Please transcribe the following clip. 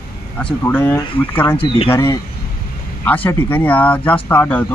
असे थोडे विटकरांचे ढिगारे अशा ठिकाणी हा जास्त आढळतो.